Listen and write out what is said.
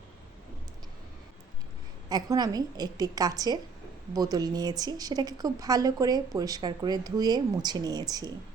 এখন আমি একটি কাচের বোতল নিয়েছি, সেটাকে খুব ভালো করে পরিষ্কার করে ধুয়ে মুছে নিয়েছি।